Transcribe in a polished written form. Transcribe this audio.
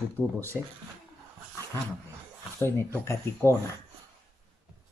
Που του έδωσε. Αθάνατο. Αυτό είναι το κατ' εικόνα.